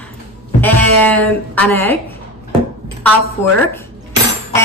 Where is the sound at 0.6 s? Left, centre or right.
Centre.